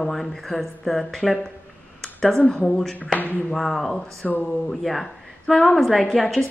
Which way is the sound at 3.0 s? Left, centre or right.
Left.